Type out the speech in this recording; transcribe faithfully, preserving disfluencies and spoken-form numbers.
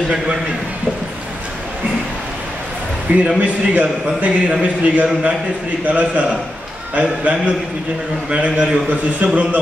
చేసినటువంటి పి రమేశ్రీ గారు, పంతగిరి రమేశ్రీ గారు, నాట్యశ్రీ కళాశాల బెంగళూరు నుంచి వచ్చేసినటువంటి మేడం గారి యొక్క శిష్య బృందం.